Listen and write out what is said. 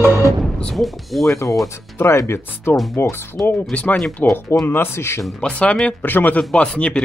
Звук у этого вот Tribit Stormbox Flow весьма неплох. Он насыщен басами, причем этот бас не